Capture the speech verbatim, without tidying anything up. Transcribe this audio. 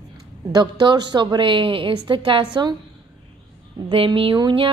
Doctor, sobre este caso de mi uña.